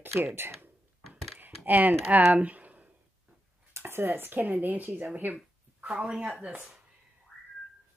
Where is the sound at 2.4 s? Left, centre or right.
Right.